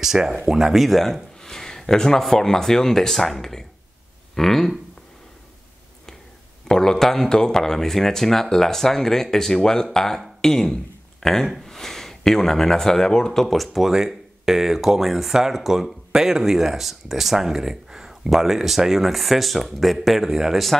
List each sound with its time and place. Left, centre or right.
0.0 s speech: centre
6.7 s speech: centre